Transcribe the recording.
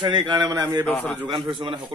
শ্ৰেণীৰ কাৰণে মানে আমি এই ব্যৱস্থাটো যোগান ধৰিছো মানে। সকলো।